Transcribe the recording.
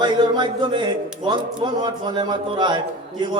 মোবাইলের মাধ্যমে phone phone ফোনে মাতরায় কি।